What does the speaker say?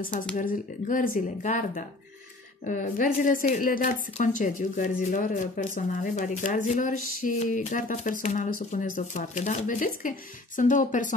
Lăsați gărzile, garda. Gărzile să le dați concediu gărzilor personale, bodyguardzilor, și garda personală să o puneți deoparte. Dar vedeți că sunt două persoane.